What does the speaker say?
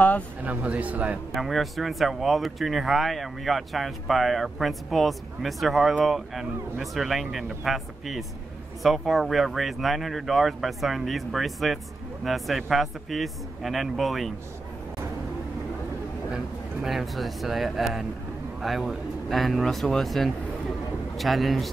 And I'm Jose Celaya. And we are students at Wahluke Junior High, and we got challenged by our principals, Mr. Harlow and Mr. Langdon, to pass the peace. So far, we have raised $900 by selling these bracelets that say pass the peace and end bullying. And my name is Jose Celaya, and Russell Wilson challenged.